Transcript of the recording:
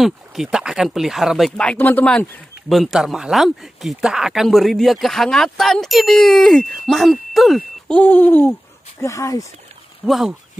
Kita akan pelihara baik-baik teman-teman. Bentar malam kita akan beri dia kehangatan. Ini mantul. Guys. Wow.